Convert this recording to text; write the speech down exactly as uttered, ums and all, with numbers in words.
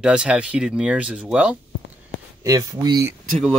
It does have heated mirrors as well. If we take a look